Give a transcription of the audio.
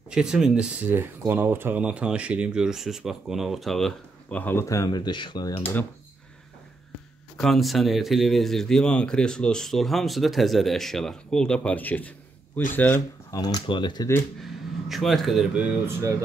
Keçim indi sizi qonaq otağına tanış edeyim. Görürsünüz, bax qonaq otağı bahalı təmirdə, işıqlar yandırım. Kondisioner, televizor, divan, kreslo, stol hamısı da təzədir əşyalar. Polda parket. Bu isə hamam tualetidir. Kifayət qədər böyük ölçülərdə.